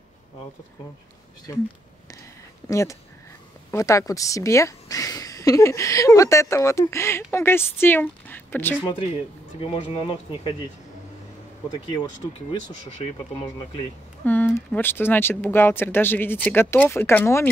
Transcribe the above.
А вот это кому-нибудь. Нет. Вот так вот себе. Вот это вот угостим. Почему? Смотри, тебе можно на ногти не ходить. Вот такие вот штуки высушишь, и потом можно наклеить. Вот что значит бухгалтер. Даже, видите, готов экономить.